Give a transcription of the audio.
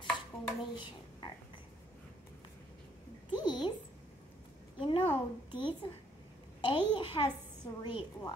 Exclamation mark. These, you know, these, A has three.